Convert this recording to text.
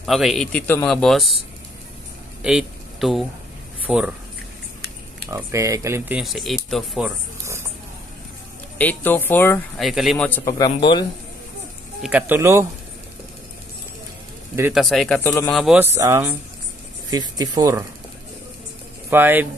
Okay, 82 mga boss. 824. Okay, ay kalimtin nyo sa 824. 824 ay kalimot sa pagrambol. Ikatulo. Dirita sa ikatulo mga boss ang 54. 5.